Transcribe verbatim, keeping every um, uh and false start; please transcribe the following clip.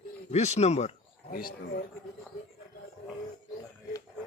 વીસ નંબર. વીસ નંબર.